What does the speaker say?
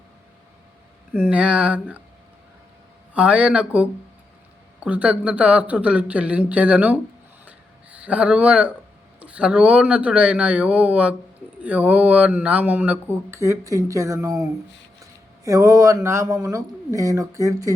ఆయనకు కృతజ్ఞతాస్తుతులు చెల్లించెదను. సర్వోన్నతుడైన యెహోవా నామమునకు కీర్తించెదను. యెహోవా నామమును నేను కీర్తి.